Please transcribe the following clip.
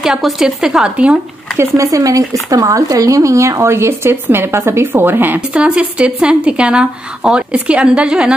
कि आपको स्ट्रिप्स दिखाती हूँ किसमें से मैंने इस्तेमाल कर ली हुई हैं और ये स्ट्रिप्स मेरे पास अभी 4 हैं। इस तरह से स्ट्रिप्स हैं, ठीक है ना। और इसके अंदर जो है ना।